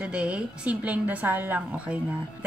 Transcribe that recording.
Today. Simpleng dasal lang, okay na.